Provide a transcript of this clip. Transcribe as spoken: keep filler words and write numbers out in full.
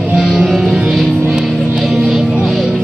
(no speech)